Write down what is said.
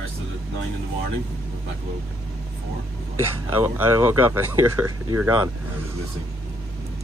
Started at 9 in the morning. We're back about 4. Yeah, I woke up and you were gone. I was missing.